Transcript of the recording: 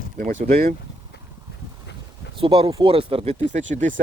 Йдемо сюди. Subaru Forester 2010.